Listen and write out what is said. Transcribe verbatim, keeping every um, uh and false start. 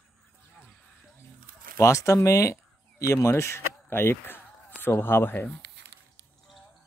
वास्तव में ये मनुष्य का एक स्वभाव है।